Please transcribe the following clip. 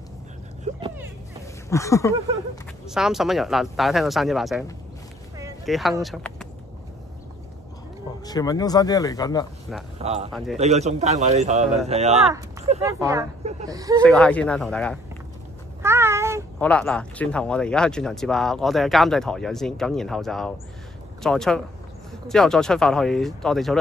30蚊入嗱，大家聽到珊姐把聲幾鏗鏘。哦，傳聞中珊姐嚟緊啦。嗱，啊！珊姐。你個中間位你坐係咪啊？咩事啊？ say 個 hi 先啦，同大家。 Hi。好啦，嗱，轉頭我哋而家去轉場接啊，我哋嘅監製台長先，咁然後就再出，之後再出發去我哋做。